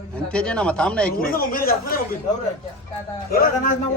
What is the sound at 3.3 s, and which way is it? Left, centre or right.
Speech, left.